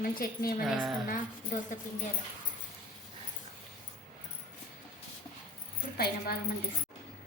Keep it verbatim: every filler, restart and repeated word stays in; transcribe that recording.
చట్నీ ఏమైనా వేసుకున్నా, దోశ పిండి అలా. ఇప్పుడు పైన భాగం అని తీసుకు.